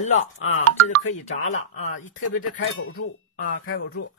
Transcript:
了啊，这就可以炸了啊！特别这开口处啊，开口处。